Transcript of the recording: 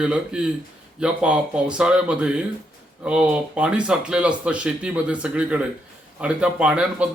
गेलं की या पावसाळ्यामध्ये पाणी साठलेलं असतं शेतीमध्ये सगळीकडे आणि त्या पाण्यांमधनं.